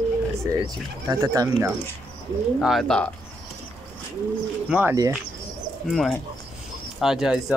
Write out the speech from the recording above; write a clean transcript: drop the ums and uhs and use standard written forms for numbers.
هسه يجي تعال تعال منا. هاي طار ما عليه. المهم هاي جاي.